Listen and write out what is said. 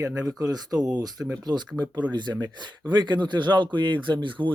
Я не використовував з тими плоскими прорізями. Викинути жалко, я їх замість гвоздів.